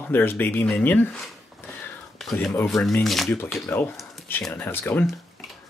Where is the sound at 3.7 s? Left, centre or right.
Left.